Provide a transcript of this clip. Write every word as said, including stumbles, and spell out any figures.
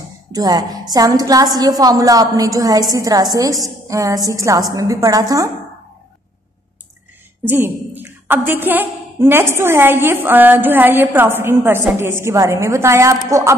जो है seventh class ये फॉर्मूला आपने जो है इसी तरह से सिक्स क्लास में भी पढ़ा था जी। अब देखें नेक्स्ट जो है ये जो है ये profit in percentage के बारे में बताया आपको। अब।